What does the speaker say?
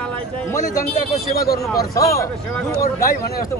मैले जनताको सेवा गर्नुपर्छ, do or die भने जस्तो।